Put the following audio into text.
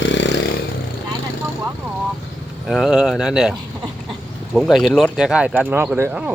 ยายนั่นก็หัวงอก เออเออนั่นเนี่ย ผมก็เห็นรถคล้ายๆกันเนาะก็เลยเอ้า